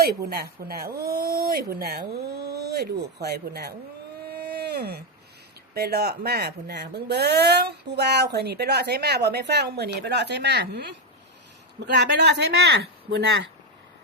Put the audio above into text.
ย พุ้นน่ะ พุ้นน่ะ โอ้ย พุ้นน่ะ โอ้ย ลูกข่อยพุ้นน่ะ ไปเลาะมาพุ้นน่ะ เบิ่งเบิ่ง ผู้บ่าวข่อยนี่ไปเลาะไสมา บอกแม่ฟัง มื้อนี้ไปเลาะไสมา หืม บักหล่าไปเลาะไสมา พุ้นน่ะ